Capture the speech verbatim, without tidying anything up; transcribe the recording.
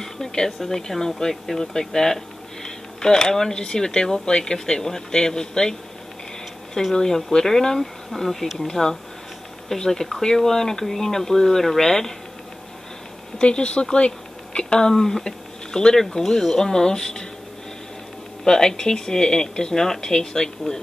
I guess they kind of look like they look like that. But I wanted to see what they look like, if they what they look like. If they really have glitter in them. I don't know if you can tell. There's like a clear one, a green, a blue, and a red. But they just look like um glitter glue almost. But I tasted it and it does not taste like glue.